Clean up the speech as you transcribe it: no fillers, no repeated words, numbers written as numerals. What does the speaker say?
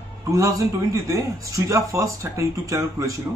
2020-তে Srija first একটা YouTube channel খুলেছিল।